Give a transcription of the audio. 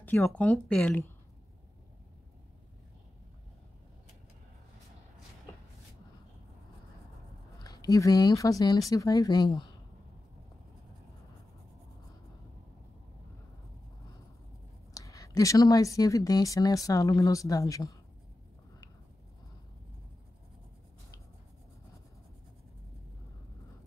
Aqui, ó, com o pele. E venho fazendo esse vai e vem, ó. Deixando mais em evidência nessa luminosidade, ó.